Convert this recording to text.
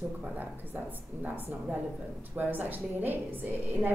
Talk about that because that's not relevant. Whereas actually it is. In